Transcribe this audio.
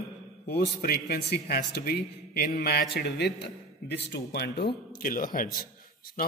whose frequency has to be in matched with this 2.2 kilohertz.